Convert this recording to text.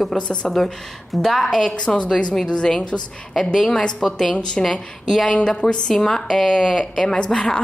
O processador da Exynos 2200 é bem mais potente, né? E ainda por cima é mais barato.